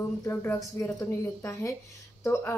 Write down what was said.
मतलब ड्रग्स वगैरह तो नहीं लेता है। तो।